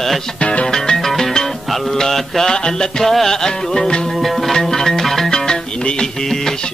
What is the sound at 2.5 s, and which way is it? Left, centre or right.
Music, left.